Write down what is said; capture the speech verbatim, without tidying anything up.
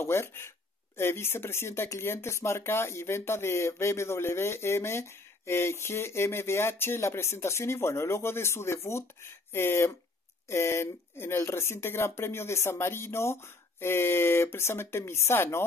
Eh, vicepresidenta de clientes, marca y venta de B M W M eh, G M B H, la presentación y bueno, luego de su debut eh, en, en el reciente Gran Premio de San Marino, eh, precisamente en Misano.